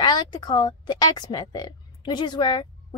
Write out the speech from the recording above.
I like to call the X method, which is where